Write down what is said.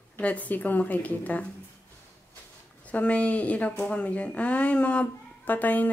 Let's see kung makikita. So, may ilaw po kami dyan. Ay, mga patay na.